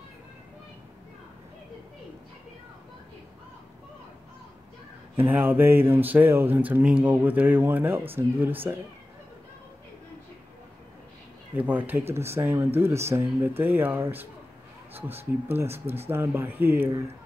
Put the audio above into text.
And how they themselves intermingle with everyone else and do the same. They partake of the same and do the same, that they are supposed to be blessed, but it's not about here.